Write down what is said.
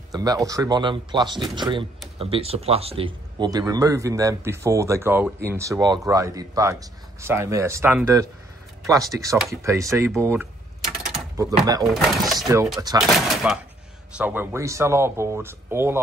The metal trim on them, plastic trim and bits of plastic. We'll be removing them before they go into our graded bags. Same here, standard plastic socket PC board, but the metal is still attached to the back. So when we sell our boards, all